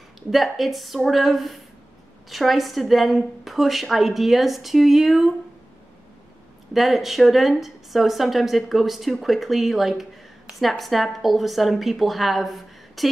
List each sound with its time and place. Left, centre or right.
0.3 s a woman's voice: centre
6.7 s a woman's voice: centre